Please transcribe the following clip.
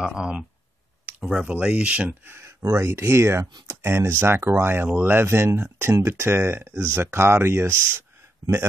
Revelation right here. And Zechariah 11, ትንቢተ ዘካርያስ.